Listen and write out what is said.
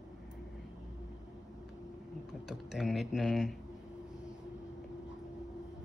ก็ตกแต่งนิดนึง